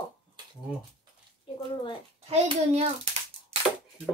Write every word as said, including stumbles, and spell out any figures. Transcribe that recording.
어. 이걸로 해. 좌회전이야.